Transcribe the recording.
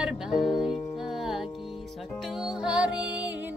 Baik lagi suatu hari.